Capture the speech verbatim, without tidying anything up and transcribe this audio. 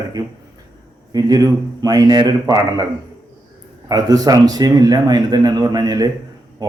സാധിക്കും, വലിയൊരു മൈനേരെ ഒരു പാടുണ്ടായിരുന്നു. അത് സംശയമില്ല, മൈന തന്നെ എന്ന് പറഞ്ഞു കഴിഞ്ഞാൽ.